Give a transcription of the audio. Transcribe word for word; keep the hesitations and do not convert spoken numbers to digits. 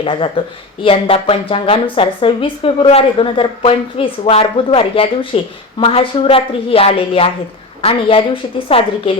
जातो. यंदा पंचांगानुसार सव्वीस फेब्रुवारी दोन हजार पंचवीस वार बुधवार या दिवशी महाशिवरात्री ही आलेली आहे आणि या दिवशी ती साजरी केली.